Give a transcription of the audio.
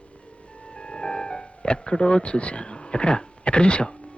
ఎక్కడో చూశాను. ఎక్కడ చూసావు?